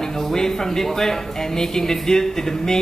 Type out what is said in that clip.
Away from Dipper and making the deal to the main.